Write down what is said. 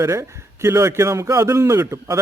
വരെ കിലോയ്ക്ക് നമുക്ക് അതിൽ നിന്ന് കിട്ടും.